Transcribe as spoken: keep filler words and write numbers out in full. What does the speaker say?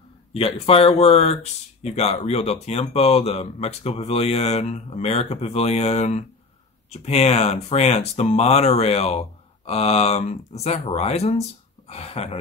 You got your fireworks, you've got Rio del Tiempo, the Mexico Pavilion, America Pavilion, Japan, France, the monorail. Um, is that Horizons? I don't